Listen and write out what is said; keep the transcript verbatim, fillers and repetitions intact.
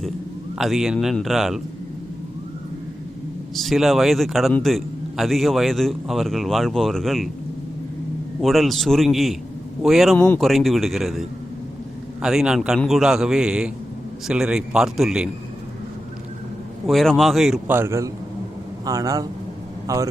அது என்னென்றால், சில வயது கடந்து அதிக வயது அவர்கள் வாழ்பவர்கள் உடல் சுருங்கி உயரமும் குறைந்து விடுகிறது. அதை நான் கண்கூடாகவே சிலரை பார்த்துள்ளேன். உயரமாக இருப்பார்கள், ஆனால்.